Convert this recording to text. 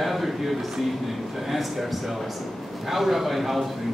Gathered here this evening to ask ourselves how Rabbi Halperin